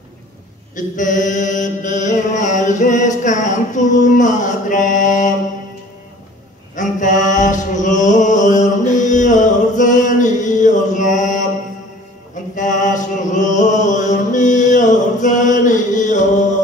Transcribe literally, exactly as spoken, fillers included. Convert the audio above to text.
Ite bella ses cantu magra, canta sos ojos mios zeniosa, canta sos ojos mios zeniosa.